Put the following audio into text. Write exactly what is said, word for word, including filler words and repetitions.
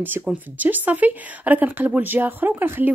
اللي تيكون في الدجاج. صافي راه كنقلبوا لجهة أخرى وكنخليو.